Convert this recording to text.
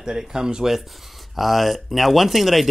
That it comes with. Now, one thing that I